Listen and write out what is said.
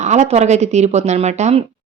చాలా త్వరగా అయితే తీరిపోతుంది అనమాట.